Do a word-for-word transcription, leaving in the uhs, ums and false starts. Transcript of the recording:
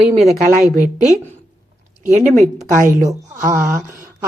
పొయ్యి మీద కళాయి పెట్టి ఎండుమిరపకాయలు.